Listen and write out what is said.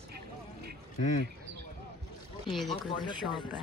ये देखो इधर शॉप है।